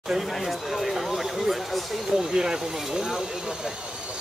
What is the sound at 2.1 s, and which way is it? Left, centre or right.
Speech, centre.